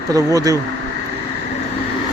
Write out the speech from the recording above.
Проводив.